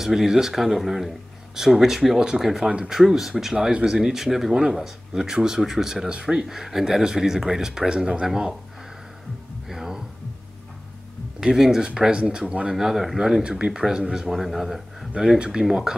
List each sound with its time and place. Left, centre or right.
0.0 s speech: centre
9.7 s a sound: centre
11.3 s speech: centre
12.7 s speech: centre
13.2 s speech: centre
15.3 s speech: centre
15.6 s speech: centre